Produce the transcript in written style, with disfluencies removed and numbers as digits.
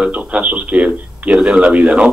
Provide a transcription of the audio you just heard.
Estos casos que pierden la vida, ¿no?